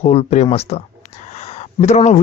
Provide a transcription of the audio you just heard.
खोल प्रेम असतं. मित्रांनो.